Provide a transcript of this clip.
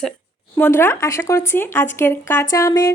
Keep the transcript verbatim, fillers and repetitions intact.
বন্ধুরা, আশা করছি আজকের কাঁচা আমের।